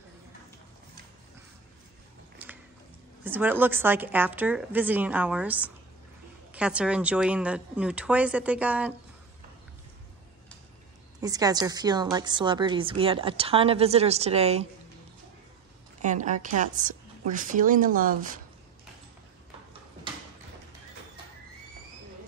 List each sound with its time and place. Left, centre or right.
2.3 s a sound: centre
3.3 s a woman's voice: centre
11.1 s a woman's voice: centre
16.0 s a woman's voice: right